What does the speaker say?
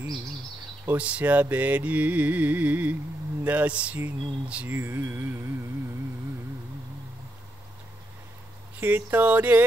おしゃべりな真珠。一人。